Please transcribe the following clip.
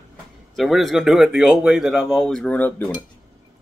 So we're just going to do it the old way that I've always grown up doing it.